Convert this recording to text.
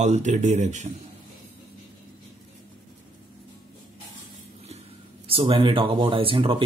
All the direction. So when we talk about isentropic